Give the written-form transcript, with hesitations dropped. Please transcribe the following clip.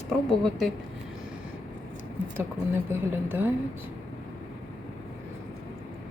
Спробувати. Так вони виглядають.